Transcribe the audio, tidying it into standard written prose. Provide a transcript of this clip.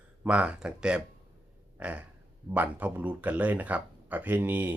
มาตั้งแต่ บรรพบุรุษกันเลยนะครับ ประเพณี